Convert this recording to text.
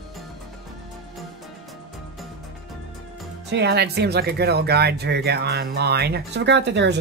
So yeah, that seems like a good old guide to get online. So I forgot that there's a